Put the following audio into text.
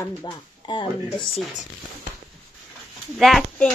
The seat. That thing.